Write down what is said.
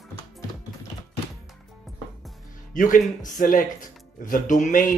You can select the domain.